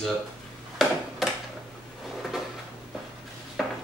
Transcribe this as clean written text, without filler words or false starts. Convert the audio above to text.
Up.